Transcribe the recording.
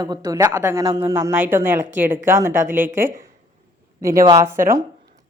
കുത്തൂല. അതങ്ങനെ ഒന്ന് നന്നായിട്ടൊന്ന് ഇളക്കിയെടുക്കുക. എന്നിട്ട് അതിലേക്ക് ഇതിന്റെ വാസറും.